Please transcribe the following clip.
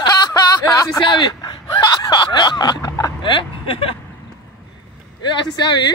Eh, asi siawi. Eh? Eh, asi siawi.